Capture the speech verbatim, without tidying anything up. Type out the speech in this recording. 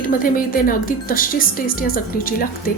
मध्ये मिळते ना, अगदी तशीच टेस्ट या चटणीची लागते.